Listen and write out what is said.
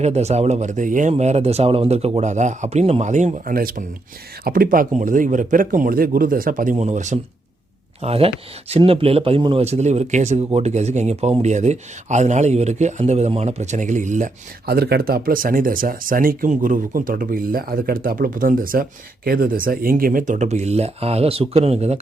தசாவில் வருது, ஏன் வேறு தசாவில் வந்திருக்கக்கூடாதா அப்படின்னு நம்ம அதையும் அனலைஸ் பண்ணணும். அப்படி பார்க்கும் பொழுது இவரை பிறக்கும் பொழுதே குரு தசை 13 வருஷம். ஆக சின்ன பிள்ளையில் 13 வருஷத்துல இவர் கேஸுக்கு கோர்ட்டு கேஸுக்கு எங்கேயும் போக முடியாது. அதனால் இவருக்கு அந்த விதமான பிரச்சனைகள் இல்லை. அதற்கு அடுத்தாப்புல சனி தசை, சனிக்கும் குருவுக்கும் தொடர்பு இல்லை. அதுக்கு அடுத்தாப்புல புதன் தசை, கேது தசை எங்கேயுமே தொடர்பு இல்லை. ஆக சுக்கிரனுக்கு தான்.